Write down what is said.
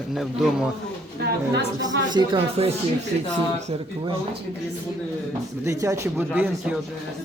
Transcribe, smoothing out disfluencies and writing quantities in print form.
Не вдома. Всі конфесії, всі ці церкви, дитячі будинки. От.